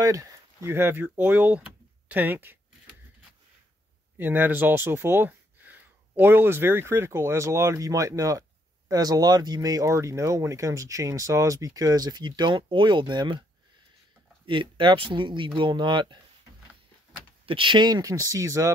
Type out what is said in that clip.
You have your oil tank, and that is also full. Oil is very critical, as a lot of you might not, as a lot of you may already know when it comes to chainsaws, because if you don't oil them, it absolutely will not, the chain can seize up.